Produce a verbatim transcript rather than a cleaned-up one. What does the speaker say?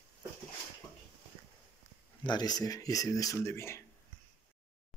Dar iese, iese destul de bine.